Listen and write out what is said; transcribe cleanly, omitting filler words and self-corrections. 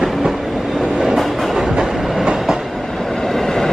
(no speech)